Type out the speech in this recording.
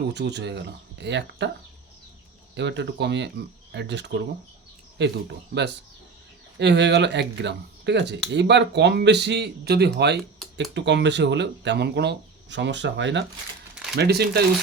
উঁচু উঁচু হয়ে গেল। এই একটা, এবারটা একটু কমিয়ে অ্যাডজাস্ট করব, এই দুটো, ব্যাস, এই হয়ে গেল 1 গ্রাম, ঠিক আছে। এইবার কম বেশি যদি হয়, একটু কম বেশি হলেও তেমন কোনো সমস্যা হয় না। মেডিসিনটা ইউজ।